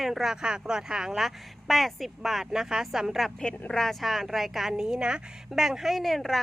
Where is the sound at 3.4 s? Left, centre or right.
Centre.